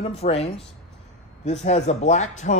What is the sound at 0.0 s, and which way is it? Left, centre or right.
Speech, centre.